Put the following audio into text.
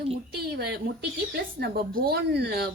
முட்டிக்கு ப்ளஸ் நம்ம போன்.